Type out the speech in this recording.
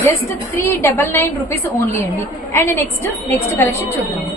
Just ₹399 only అండి. And next collection చూద్దాం.